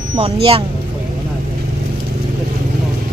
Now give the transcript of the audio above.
Món yang.